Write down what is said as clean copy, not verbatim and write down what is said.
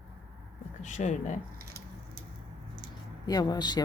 Bakın şöyle yavaş yavaş.